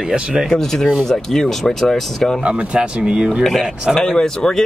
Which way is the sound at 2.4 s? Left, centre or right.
Right.